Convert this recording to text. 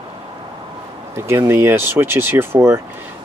Again, the switches here for